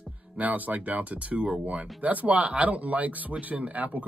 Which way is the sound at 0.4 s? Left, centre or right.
Right.